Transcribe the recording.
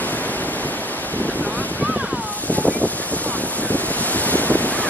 That's awesome.